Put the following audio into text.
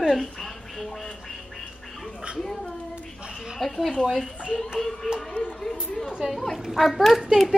Okay, boys. Our birthday.